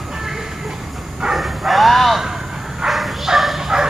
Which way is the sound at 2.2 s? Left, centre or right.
Centre.